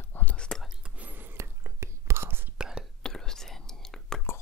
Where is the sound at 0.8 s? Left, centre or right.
Centre.